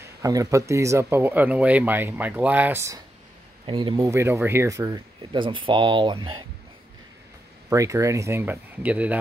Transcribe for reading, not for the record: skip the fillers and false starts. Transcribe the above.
I'm going to put these up and away. My glass, I need to move it over here for it doesn't fall and break or anything, but get it out.